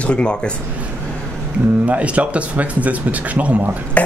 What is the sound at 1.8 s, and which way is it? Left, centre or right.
A man's voice, right.